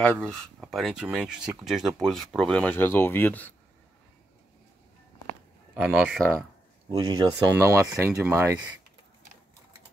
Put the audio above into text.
Aparentemente, 5 dias depois, os problemas resolvidos. A nossa luz de injeção não acende mais.